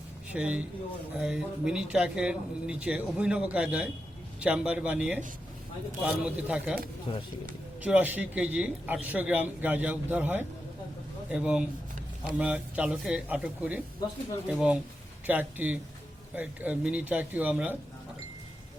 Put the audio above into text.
সেই মিনি ট্রাকের নিচে অভিনব কায়দায় চেম্বার বানিয়ে তার মধ্যে থাকা 84 কেজি 800 গ্রাম গাঁজা উদ্ধার হয় এবং আমরা চালককে আটক করি এবং মিনি ট্রাকটিও আমরা।